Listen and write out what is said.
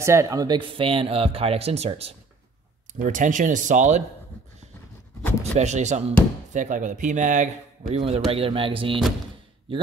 Said, I'm a big fan of Kydex inserts. The retention is solid, especially something thick like with a PMag or even with a regular magazine. You're